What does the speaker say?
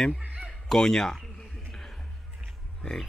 Gonya.